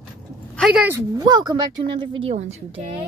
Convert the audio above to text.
Hi guys, welcome back to another video, and today.